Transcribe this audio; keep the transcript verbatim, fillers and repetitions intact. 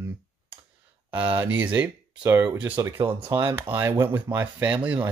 Uh, New Year's Eve. So we're just sort of killing time. I went with my family, my